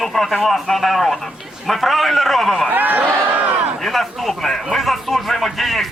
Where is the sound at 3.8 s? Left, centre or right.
Centre.